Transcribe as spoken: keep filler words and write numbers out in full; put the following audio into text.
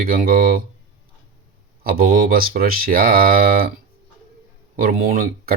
கங்கோ அபோபஸ்பிரஷ்யா. ஒரு மூணு.